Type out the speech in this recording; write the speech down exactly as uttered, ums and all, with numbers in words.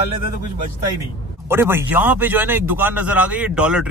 लेते तो कुछ बचता ही नहीं। अरे भाई यहाँ पे जो है ना एक दुकान नजर आ गई है डॉलर।